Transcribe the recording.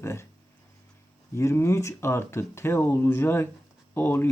Ver. 23 artı T olacak oluyor.